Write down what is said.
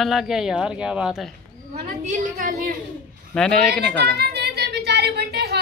लग गया यार, क्या बात है। मैंने तीन निकाले। मैंने एक निकाला। बेचारे बंटे।